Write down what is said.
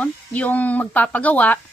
Yung magpapagawa.